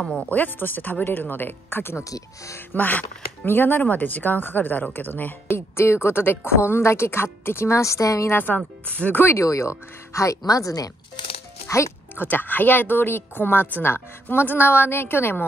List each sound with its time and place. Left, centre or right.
0.3 s speech: left
2.7 s speech: left
5.5 s a woman's voice: left
8.5 s speech: left
9.1 s speech: left
9.4 s speech: left
12.2 s speech: left
13.8 s speech: left